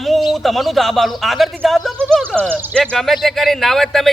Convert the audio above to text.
હું તમને જવાબ આલું, આગળથી જવાબ આપો છો કે? એ ગમે તે કરી ના હોય તમે.